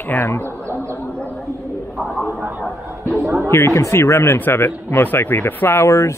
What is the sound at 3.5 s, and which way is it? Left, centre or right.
Speech, left.